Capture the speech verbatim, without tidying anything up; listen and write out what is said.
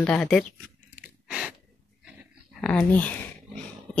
राहतात. आणि.